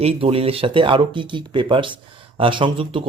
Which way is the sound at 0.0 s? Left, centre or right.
Right.